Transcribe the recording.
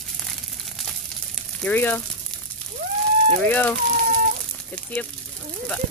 Here we go. Here we go. Could see it.